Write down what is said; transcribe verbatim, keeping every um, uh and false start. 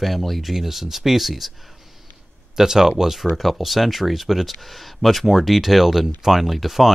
Family, genus, and species. That's how it was for a couple centuries, but it's much more detailed and finely defined.